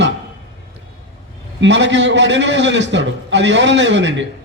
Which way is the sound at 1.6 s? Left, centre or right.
Right.